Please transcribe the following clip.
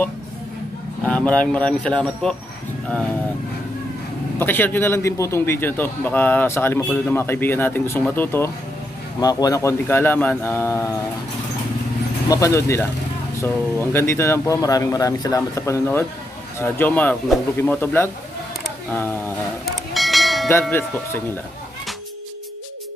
Maraming maraming salamat po. Pakishare nyo na lang din po itong video na to. Baka sakali mapanood ng mga kaibigan natin gustong matuto, makakuha ng konting kaalaman, mapanood nila. So hanggang dito na lang po. Maraming maraming salamat sa panonood. Jomar ng Rookie Motovlog. God bless po sa inyo lahat.